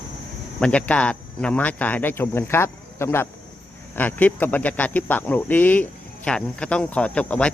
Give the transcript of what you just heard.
บรรยากาศนำมาให้สายได้ชมกันครับสำหรับ คลิปกับบรรยากาศที่ปากหลุนี้ ฉันก็ต้องขอจบเอาไว้